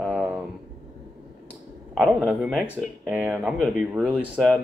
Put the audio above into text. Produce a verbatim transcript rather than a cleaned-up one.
Um, I don't know who makes it, and I'm gonna be really sad.